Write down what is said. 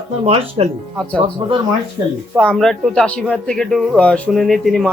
আপনার মহেশখালী। আচ্ছা। কক্সবাজার মহেশখালী। তো আমরা একটু চাষি ভাইয়ের থেকে একটু শুনে নিই তিনি।